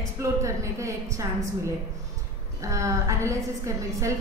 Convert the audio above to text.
Explore करने का एक चांस मिले, एनालिसिस करने, सेल्फ।